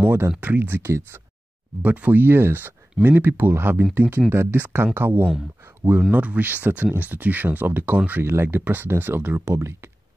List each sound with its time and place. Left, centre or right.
0.0 s a sound: right
0.4 s speech: right
1.8 s speech: right
9.5 s speech: right